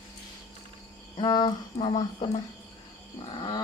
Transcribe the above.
មកមកកូនមក។